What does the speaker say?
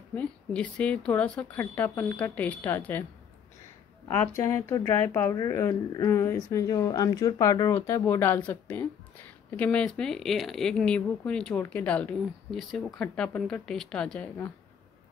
में, जिससे थोड़ा सा खट्टापन का टेस्ट आ जाए। आप चाहें तो ड्राई पाउडर, इसमें जो अमचूर पाउडर होता है वो डाल सकते हैं, लेकिन मैं इसमें एक नींबू को निचोड़ के डाल रही हूँ, जिससे वो खट्टापन का टेस्ट आ जाएगा।